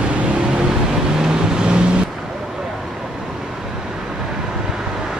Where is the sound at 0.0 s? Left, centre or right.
Right.